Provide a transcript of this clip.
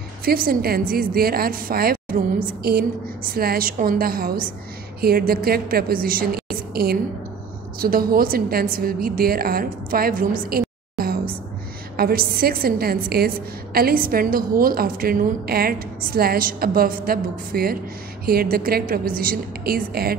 Fifth sentence is there are 5 rooms in slash on the house. Here the correct preposition is in. So the whole sentence will be there are 5 rooms in the house. Our sixth sentence is Ali spent the whole afternoon at slash above the book fair. Here the correct preposition is at.